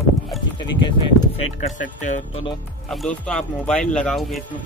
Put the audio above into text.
अच्छी तरीके से सेट कर सकते हो। तो अब दोस्तों आप मोबाइल लगाओगे इसमें।